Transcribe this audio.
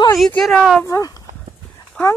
What you could have.